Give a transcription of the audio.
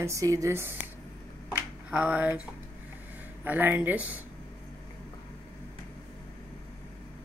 Can see this, how I've aligned this.